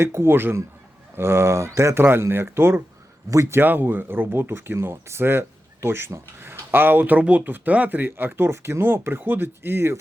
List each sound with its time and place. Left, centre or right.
0.0 s speech: right
2.0 s speech: right
3.2 s a man's voice: right
3.6 s speech: right